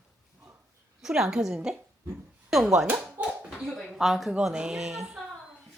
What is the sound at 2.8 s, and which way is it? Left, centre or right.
Speech, right.